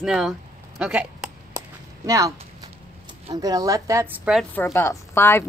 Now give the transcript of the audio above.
Now. Okay. Now, I'm going to let that spread for about 5